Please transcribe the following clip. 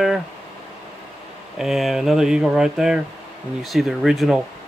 And another eagle right there. And you see the original.